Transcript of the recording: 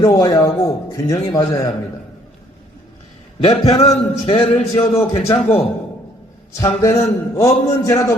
정의로워야 하고 균형이 맞아야 합니다. 내 편은 죄를 지어도 괜찮고 상대는 없는 죄라도.